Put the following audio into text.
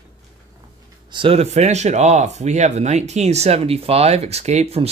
So to finish it off, we have the 1975 Escape from